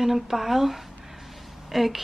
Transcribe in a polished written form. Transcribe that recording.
In een paal. Ik